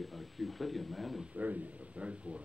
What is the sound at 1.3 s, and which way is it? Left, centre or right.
Speech, right.